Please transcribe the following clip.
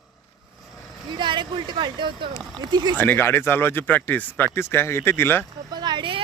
ही direct उलटी पालटे होतो. आणि गाडी चालवायची प्रॅक्टिस. प्रॅक्टिस काय येते तिला? पप्पा, गाडी.